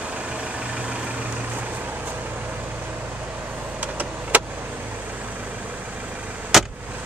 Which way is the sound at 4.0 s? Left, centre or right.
Right.